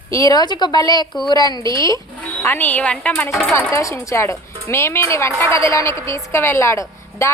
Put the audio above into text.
ఈ రోజుకు భలే కూరండి అని వంట మనిషి సంతోషించాడు. మేమేని వంటగదిలోనికి తీసుకువెళ్ళాడు.